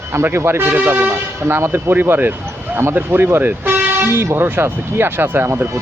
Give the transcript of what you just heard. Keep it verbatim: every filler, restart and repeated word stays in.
আমরা কেউ বাড়ি ফিরে যাব না, কারণ আমাদের পরিবারের আমাদের পরিবারের কি ভরসা আছে, কি আশা আছে আমাদের প্রতি?